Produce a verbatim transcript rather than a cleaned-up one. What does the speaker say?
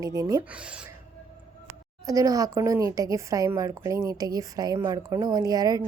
ಅದನ್ನು ಹಾಕ್ಕೊಂಡು ನೀಟಾಗಿ ಫ್ರೈ ಮಾಡ್ಕೊಳ್ಳಿ. ನೀಟಾಗಿ ಫ್ರೈ ಮಾಡಿಕೊಂಡು ಒಂದು ಎರಡು.